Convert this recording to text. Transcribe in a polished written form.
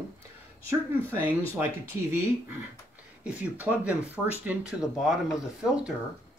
Certain things like a TV, if you plug them first into the bottom of the filter,